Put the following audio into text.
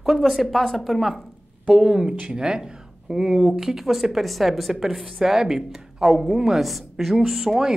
Quando você passa por uma ponte, né? O que que você percebe? Você percebe algumas junções.